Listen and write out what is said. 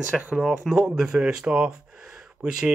The second half, not the first half, which